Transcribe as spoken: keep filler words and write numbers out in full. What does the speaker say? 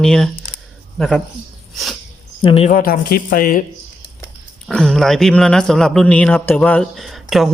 นี้นะ นะครับ อันนี้ก็ทำคลิปไป หลายพิมพ์แล้วนะสำหรับรุ่นนี้นะครับ แต่ว่าจอง